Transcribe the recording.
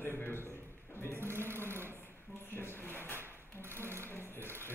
Trebuie eu spun. Bine? Mulțumim frumos. Mulțumim frumos. Mulțumim frumos.